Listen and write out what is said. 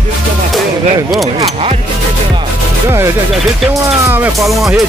É bom. Uma rádio que tem lá. A gente tem uma, como eu falo, uma rede.